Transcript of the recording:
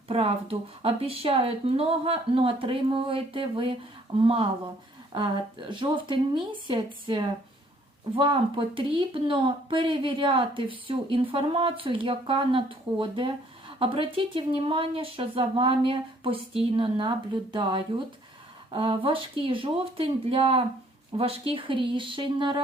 Правду. Обіцяють много, но отримуєте ви мало. Жовтень місяць вам потрібно перевіряти всю інформацію, яка надходить. Обратите внимание, що за вами постійно наблюдають. Важкий жовтень для важких рішень.